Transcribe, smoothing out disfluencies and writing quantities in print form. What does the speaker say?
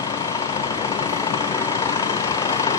(no speech)